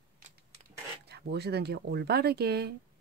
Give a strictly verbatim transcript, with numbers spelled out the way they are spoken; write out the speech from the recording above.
자, 무엇이든지 올바르게.